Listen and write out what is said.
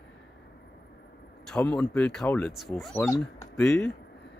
Tom und Bill Kaulitz, wovon Bill